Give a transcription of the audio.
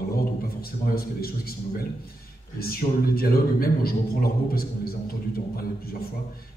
L'ordre ou pas forcément, parce qu'il y a des choses qui sont nouvelles. Et sur les dialogues eux-mêmes, moi je reprends leurs mots parce qu'on les a entendus en parler plusieurs fois.